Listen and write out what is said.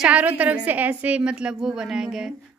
चारों तरफ से ऐसे मतलब वो बनाया गया है।